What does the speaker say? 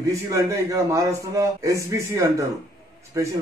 బీసీలు అంటే ఇక్కడ మహారాష్ట్రలో ఎస్బీసీ అంటారు, స్పెషల్.